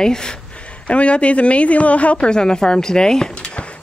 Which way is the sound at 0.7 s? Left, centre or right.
Left.